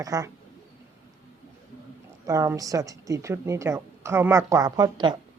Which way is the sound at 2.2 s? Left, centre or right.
Centre.